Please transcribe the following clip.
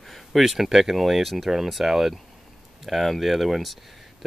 We've just been picking the leaves and throwing them in salad. The other ones